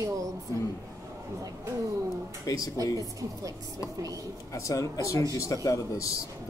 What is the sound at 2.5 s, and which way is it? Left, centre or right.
Speech, left.